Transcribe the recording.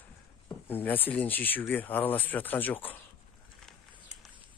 Мәселені шешуге араласып жатқан жоқ.